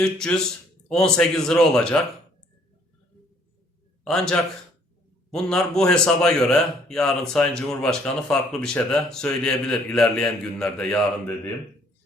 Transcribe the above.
318 lira olacak. Ancak bunlar bu hesaba göre, yarın Sayın Cumhurbaşkanı farklı bir şey de söyleyebilir ilerleyen günlerde, yarın dediğim.